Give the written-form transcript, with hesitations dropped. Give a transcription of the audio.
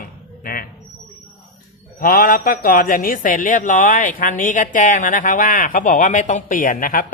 นะ พอเราประกอบอย่างนี้เสร็จเรียบร้อย คันนี้ก็แจ้งแล้วนะคะว่าเขาบอกว่าไม่ต้องเปลี่ยนนะครับ